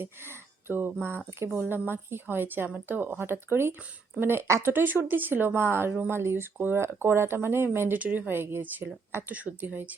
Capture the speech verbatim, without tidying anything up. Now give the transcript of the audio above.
তো মাকে বললাম, মা কি হয়েছে? আমার তো হঠাৎ করেই মানে এতটাই সর্দি ছিল মা, রুমাল ইউজ করা করাটা মানে ম্যান্ডেটরি হয়ে গিয়েছিল, এত সর্দি হয়েছে।